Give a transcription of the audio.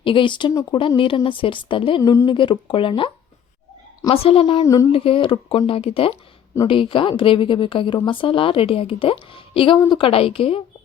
ಈಗ ಇಷ್ಟನ್ನು ಕೂಡ ನೀರನ್ನು ಸೇರಿಸ್ದಲ್ಲೇ ನುಣ್ಣಗೆ ರುಬ್ಕೊಳ್ಳೋಣ. ಮಸಾಲಾನ ನುಣ್ಣಗೆ ರುಬ್ಕೊಂಡಾಗಿದೆ ನೋಡಿ. ಈಗ ಗ್ರೇವಿಗೆ ಬೇಕಾಗಿರೋ ಮಸಾಲ ರೆಡಿಯಾಗಿದೆ. ಈಗ ಒಂದು ಕಡಾಯಿಗೆ